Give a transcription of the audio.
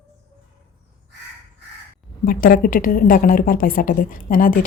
ബട്ടറൊക്കെ ഇട്ടിട്ട് ഉണ്ടാക്കണ ഒരു പാൽപ്പായസാട്ടത്. ഞാൻ ആദ്യമായിട്ട്.